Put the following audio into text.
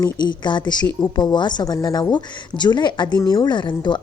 ಏಕಾದಶಿ ಉಪವಾಸವನ್ನು ನಾವು ಜುಲೈ 17ರಂದು.